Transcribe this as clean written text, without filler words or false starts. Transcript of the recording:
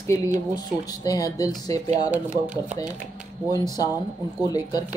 के लिए वो सोचते हैं, दिल से प्यार अनुभव करते हैं, वो इंसान उनको लेकर।